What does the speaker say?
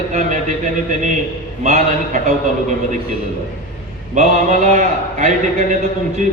काम या ठिकाणी त्यांनी मान आणि खटाव तालुक्यामध्ये केलेलं आहे. भाऊ, आम्हाला काही ठिकाणी आता तुमची.